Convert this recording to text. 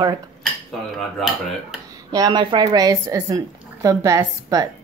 Work. As long as I'm not dropping it. Yeah, my fried rice isn't the best, but